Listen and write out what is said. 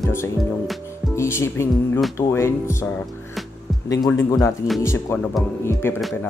Sa inyong iisipin lutuin sa linggo-linggo natin iisip kung ano bang ipe-prepare.